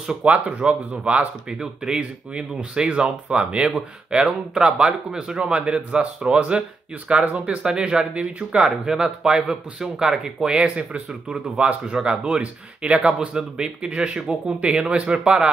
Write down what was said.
Quatro jogos no Vasco, perdeu três, incluindo um 6-1 pro Flamengo. Era um trabalho que começou de uma maneira desastrosa e os caras não pestanejaram em demitir o cara. E o Renato Paiva, por ser um cara que conhece a infraestrutura do Vasco, os jogadores, ele acabou se dando bem porque ele já chegou com um terreno mais preparado.